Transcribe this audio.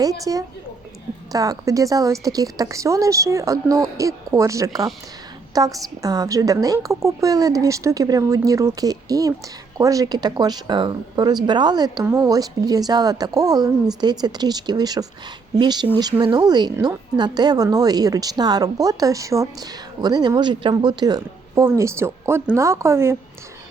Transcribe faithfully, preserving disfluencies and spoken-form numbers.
Третє. Так, підв'язала ось таких таксьониші одну і коржика. Так, вже давненько купили дві штуки прямо в одні руки, і коржики також порозбирали, тому ось підв'язала такого, але мені здається, трішки вийшов більшим, ніж минулий. Ну, на те воно і ручна робота, що вони не можуть прям бути повністю однакові.